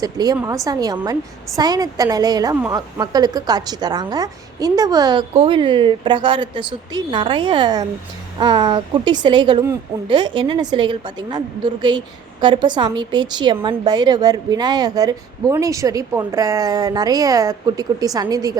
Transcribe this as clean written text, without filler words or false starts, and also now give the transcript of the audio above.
ஆப்போசிட்லேயே மாசாணி அம்மன் சயனத்த நிலையில் மக்களுக்கு காட்சி தராங்க. இந்த கோவில் பிரகாரத்தை சுற்றி நிறைய குட்டி சிலைகளும் உண்டு. என்னென்ன சிலைகள் பார்த்திங்கன்னா, துர்கை, கருப்பசாமி, பேச்சியம்மன், பைரவர், விநாயகர், புவனேஸ்வரி போன்ற நிறைய குட்டி குட்டி சந்நிதிகள்.